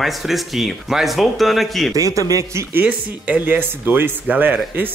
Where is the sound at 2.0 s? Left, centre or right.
Right.